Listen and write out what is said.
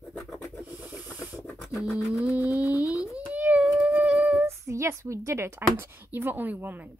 Yes, we did it. And even only 1 minute.